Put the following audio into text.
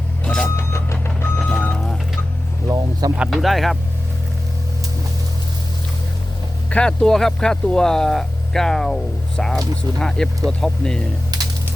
นะครับ มา ลองสัมผัสดูได้ครับ ค่าตัวครับ ค่าตัว 9305F ตัวท็อปนี่